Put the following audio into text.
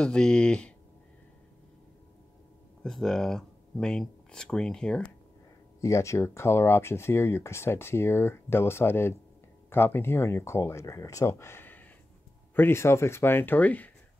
This is the main screen here. You got your color options here, your cassettes here, double-sided copying here, and your collator here. So pretty self-explanatory.